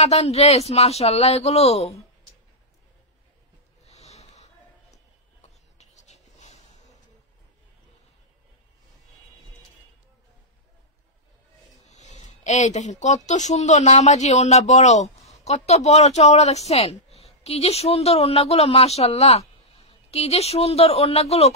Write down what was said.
কাতান ড্রেস মাশাআল্লাহ এগুলো। এই দেখেন কত সুন্দর নামাজি ওড়না, বড়, কত বড় চওড়া দেখছেন, কি যে সুন্দর ওড়নাগুলো মাশাআল্লাহ, কি যে সুন্দর ওড়নাগুলো।